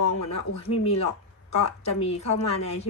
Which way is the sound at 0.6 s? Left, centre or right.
Centre.